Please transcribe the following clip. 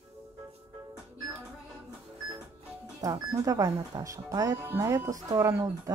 Так, ну давай, Наташа, на эту сторону.